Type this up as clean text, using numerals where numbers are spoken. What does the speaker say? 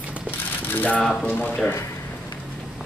The promoter.